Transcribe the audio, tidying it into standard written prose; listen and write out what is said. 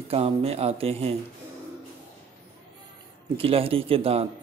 काम में आते हैं। गिलहरी के दांत।